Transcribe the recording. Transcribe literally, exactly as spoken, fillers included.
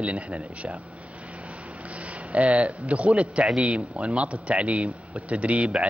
اللي نحن نعيشها. دخول التعليم وأنماط التعليم والتدريب على.